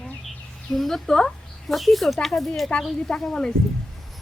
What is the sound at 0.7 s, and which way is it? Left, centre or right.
Speech, centre.